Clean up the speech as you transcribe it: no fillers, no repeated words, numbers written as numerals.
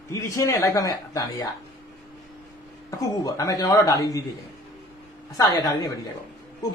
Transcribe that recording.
ဒီသီချင်းနဲ့လိုက်ဖက်မဲ့အသံလေးကအခုခုပေါ့။ဒါပေမဲ့ကျွန်တော်ကတော့ဒါလေးရွေးပြတယ်အစရဒါလေးနဲ့ပဲတီးလိုက်ပေါ့။